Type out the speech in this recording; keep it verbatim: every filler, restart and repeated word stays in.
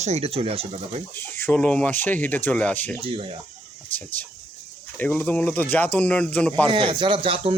এটা চলে আসে দাদা ভাই। ষোলো মাসে হিটে চলে আসে। জি ভাইয়া। আচ্ছা আচ্ছা, এগুলো তো মূলত জাত উন্নয়নের জন্য পারফেক্ট। হ্যাঁ, যারা জাত।